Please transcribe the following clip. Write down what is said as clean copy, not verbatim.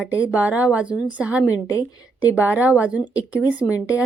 12 वाजून 6 मिनिटे ते 12 वाजून 21 मिनिटे.